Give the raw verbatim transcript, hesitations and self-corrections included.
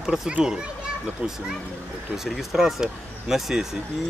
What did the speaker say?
Процедуру, допустим, то есть регистрация на сессии. И